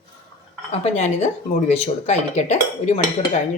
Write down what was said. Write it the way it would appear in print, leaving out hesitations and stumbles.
അപ്പം ഞാനിത് മൂടി വെച്ച് കൊടുക്കാം, ഇരിക്കട്ടെ. 1 മണിക്കൂർ കഴിഞ്ഞ്.